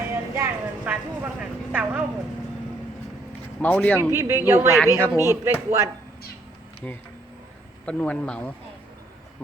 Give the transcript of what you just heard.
ย่างเงินปลาทูบางหันอยู่เตาเฮาหมด เมาเลี้ยง พี่บิ๊กยังไม่ ลูกหลานครับผม ไปเอามีดไปกวด นี่ปะนวลเหมา